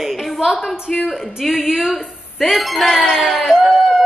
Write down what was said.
And welcome to Do You Sismas?